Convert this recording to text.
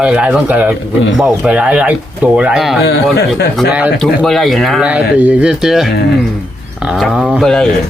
หลายมันก็เบ้าไปหลายหลายตัวหลายคน หลาย จุดบ่ได้นะ ไล่ไปอีกเด้อ จับจุดบ่ได้